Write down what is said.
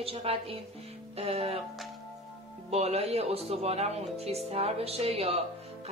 چقدر این بالای استوانمون تیزتر بشه یا.